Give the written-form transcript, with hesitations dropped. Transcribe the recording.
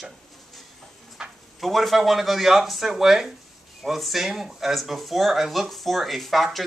But what if I want to go the opposite way? Well, same as before, I look for a factor.